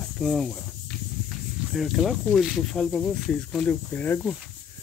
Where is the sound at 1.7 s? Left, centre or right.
Centre.